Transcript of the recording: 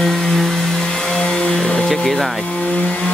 Chiếc ghế dài.